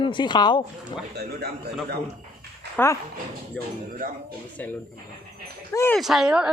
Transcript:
สีขาว ใส่รถดำใส่รถดำ ฮะ โยมรถดำผมใส่รถดำ นี่ใส่รถ